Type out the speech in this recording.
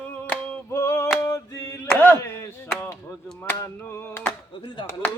ভজিলে সহজ মানুষ।